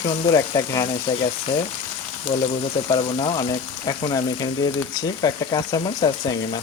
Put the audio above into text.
সুন্দর একটা ঘ্রাণ এসে গেছে, বলে বোঝাতে পারবো না অনেক। এখন আমি এখানে দিয়ে দিচ্ছি কয়েকটা কাঁচামরিচ আর চিংড়ি মাছ।